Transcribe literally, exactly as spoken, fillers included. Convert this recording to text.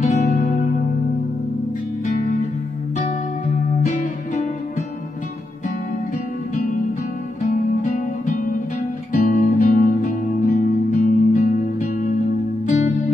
(no speech)